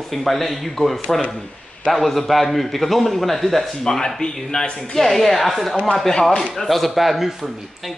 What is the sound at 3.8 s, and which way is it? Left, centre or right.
Speech, centre.